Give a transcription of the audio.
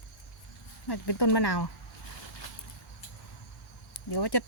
น่าจะเป็นต้นมะนาว เดี๋ยวว่าจะ